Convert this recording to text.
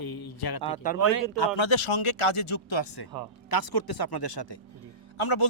এই জায়গা থেকে। তার মানে আপনাদের সঙ্গে কাজে যুক্ত আছে, হ্যাঁ। কাজ করতেছে আপনাদের সাথে। জি। আমরা।